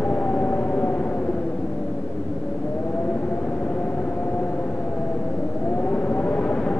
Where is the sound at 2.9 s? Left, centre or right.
Left.